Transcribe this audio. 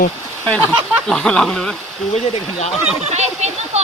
ให้ลองดู กูไม่ใช่เด็กปัญญา ไอ้เป็นต้อง